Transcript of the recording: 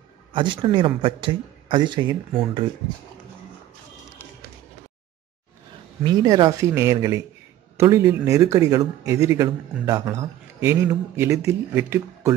அதிர்ஷ்ட நிறம் பச்சை, அதிர்ஷ்ட எண் 3. மீனராசி நேயர்களே, தொழிலில் நெருக்கடிகளும் எதிரிகளும் உண்டாகலாம். எனினும் எளிதில் வெற்றி.